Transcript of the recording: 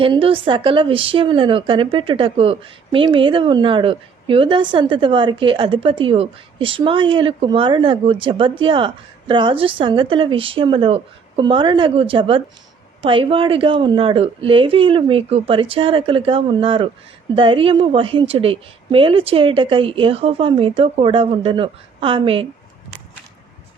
చందు సకల విషయములను కనిపెట్టుటకు మీ మీద ఉన్నాడు. యూదా సంతతి వారికి అధిపతియు ఇష్మాయేలు కుమారునగు జెబద్యా రాజు సంగతుల విషయములో కుమారునగు జబద్ పైవాడిగా ఉన్నాడు. లేవీయులు మీకు పరిచారకులుగా ఉన్నారు. ధైర్యము వహించుడి, మేలు చేయుటకై యెహోవా మీతో కూడా ఉండును. ఆమేన్.